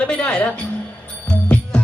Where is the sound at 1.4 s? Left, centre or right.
Left.